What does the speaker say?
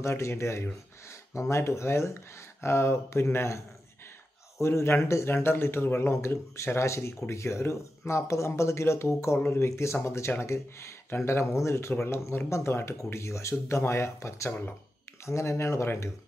ചെയ്യേണ്ട കാര്യമാണ്. നന്നായിട്ട്, അതായത് പിന്നെ ഒരു 2-2.5 ലിറ്റർ വെള്ളമെങ്കിലും ശരാശരി കുടിക്കുക. ഒരു 40-50 കിലോ തൂക്കമുള്ളൊരു വ്യക്തിയെ സംബന്ധിച്ചാണെങ്കിൽ 2.5-3 ലിറ്റർ വെള്ളം നിർബന്ധമായിട്ട് കുടിക്കുക, ശുദ്ധമായ പച്ചവെള്ളം. അങ്ങനെ തന്നെയാണ് പറയേണ്ടത്.